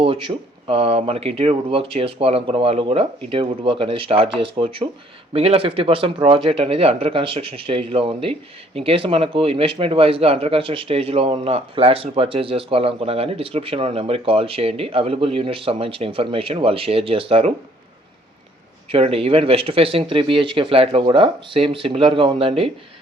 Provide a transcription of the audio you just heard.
మనకి interior wood work చేసుకోవాలనుకున్న వాళ్ళు కూడా interior wood work అనేది స్టార్ట్ చేసుకోవచ్చు. మిగిలిన 50% ప్రాజెక్ట్ అనేది అండర్ కన్స్ట్రక్షన్ స్టేజ్లో ఉంది. ఇన్ కేసు మనకు ఇన్వెస్ట్మెంట్ వైజ్గా అండర్ కన్స్ట్రక్షన్ స్టేజ్లో ఉన్న ఫ్లాట్స్ని పర్చేస్ చేసుకోవాలనుకున్నా కానీ డిస్క్రిప్షన్లో నెంబర్కి కాల్ చేయండి. అవైలబుల్ యూనిట్స్ సంబంధించిన ఇన్ఫర్మేషన్ వాళ్ళు షేర్ చేస్తారు. చూడండి, even west facing 3 BHK ఫ్లాట్లో కూడా సేమ్ సిమిలర్గా ఉందండి.